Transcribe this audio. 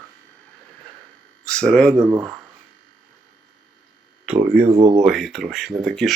Всередину, то він вологий трохи, не такий.